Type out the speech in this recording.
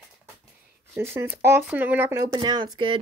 This is awesome that we're not going to open now. That's good.